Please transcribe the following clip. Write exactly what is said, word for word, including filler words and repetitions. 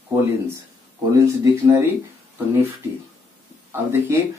Collins, Collins dictionary तो Nifty. अब देखिए।